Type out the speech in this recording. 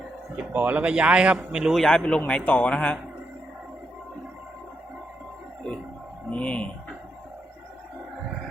เก็บบ่อแล้วก็ย้ายครับ ไม่รู้ย้ายไปลงไหนต่อนะฮะ นี่